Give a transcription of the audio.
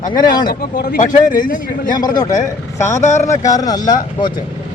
അങ്ങനെയാണ്. പക്ഷേ രജിസ്റ്റർ, ഞാൻ പറഞ്ഞോട്ടെ, സാധാരണക്കാരനല്ല ബോച്ചെ.